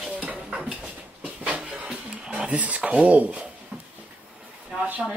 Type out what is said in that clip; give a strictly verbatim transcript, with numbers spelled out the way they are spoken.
Oh, this is cool.